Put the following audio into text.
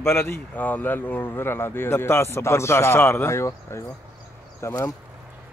بلدي. آه لا، الألوفيرا العادية دي. ده بتاع الصبار بتاع الشعر ده. أيوه تمام.